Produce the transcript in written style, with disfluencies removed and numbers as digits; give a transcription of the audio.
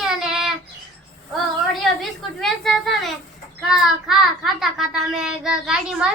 અને Oreo biscuit વેચતા હતા ને, ખાતા ખાતા અમે ગાડીમાં.